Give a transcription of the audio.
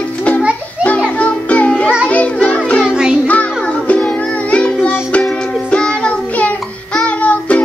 I don't care. I know. I don't care. I don't care.